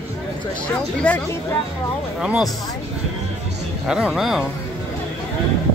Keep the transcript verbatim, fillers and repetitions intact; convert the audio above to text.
It's a Shelby. You better keep that for always. Almost, I don't know.